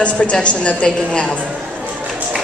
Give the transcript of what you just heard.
Best protection that they can have.